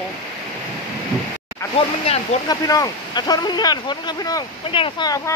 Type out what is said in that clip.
อาทนมันย่านฝนครับพี่น้อง อาทนมันย่านฝนครับพี่น้อง มันย่านฟ้าผ่า